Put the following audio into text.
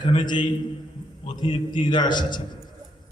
এখানে যেই অতিথিরা এসেছে।